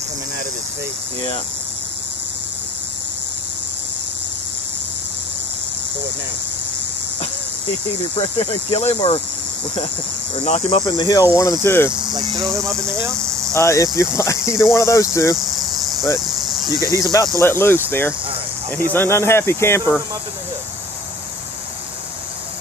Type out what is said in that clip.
Coming out of his face. Yeah. So what now? Either press down and kill him or knock him up in the hill, one of the two. Like throw him up in the hill? If you want, either one of those two. But he's about to let loose there. All right. And he's an unhappy camper. Throw him up in the hill.